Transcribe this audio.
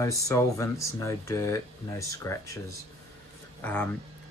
No solvents, no dirt, no scratches.